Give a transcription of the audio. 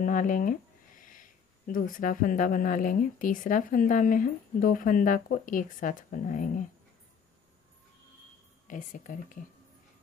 बना लेंगे, दूसरा फंदा बना लेंगे, तीसरा फंदा में हम दो फंदा को एक साथ बनाएंगे ऐसे करके।